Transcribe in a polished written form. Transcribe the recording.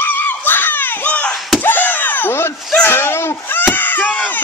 1, 2, 3.